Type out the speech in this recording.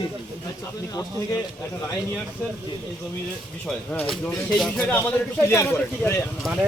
আপনি কোর্ট থেকে একটা রায় নিয়ে আসছেন এই জমির বিষয়ে, সেই বিষয়টা আমাদের একটু ক্লিয়ার করেন। মানে।